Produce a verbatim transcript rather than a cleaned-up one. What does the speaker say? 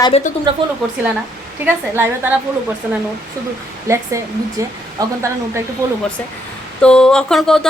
লাইভে তো তোমরা ফলো করছিলে না, ঠিক আছে? লাইভে তারা ফলো করছে না, নোট শুধু লেখছে, বুঝছে। এখন তারা নোটটা একটু ফলো করছে। তো এখন কত।